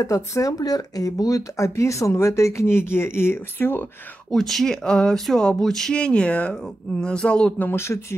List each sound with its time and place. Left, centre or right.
0.0 s speech: left
4.3 s speech: centre
5.9 s speech: centre
7.6 s speech: left